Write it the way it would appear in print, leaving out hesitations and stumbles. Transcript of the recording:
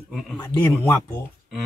Mademu wapo.